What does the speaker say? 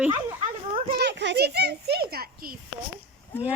We didn't see that G4. Yeah.